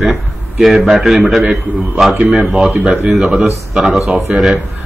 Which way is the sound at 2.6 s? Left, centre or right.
Centre.